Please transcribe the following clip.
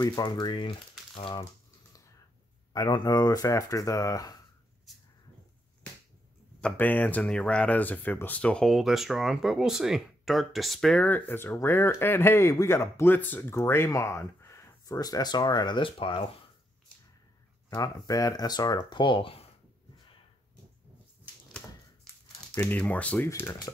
Sleep on green. I don't know if after the bans and the erratas, if it will still hold as strong, but we'll see. Dark Despair is a rare, and hey, we got a BlitzGreymon. First SR out of this pile. Not a bad SR to pull. Gonna need more sleeves here.